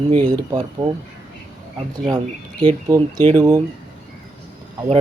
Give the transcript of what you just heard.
நன்மையை எதிர்பார்ப்போம். அடுத்து நாம் கேட்போம், தேடுவோம். அவர்.